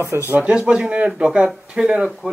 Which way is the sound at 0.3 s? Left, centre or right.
Centre.